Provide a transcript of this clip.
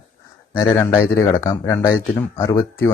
നേരെ 2000-ലേക്ക് കടക്കാം. 2000-ലും 60.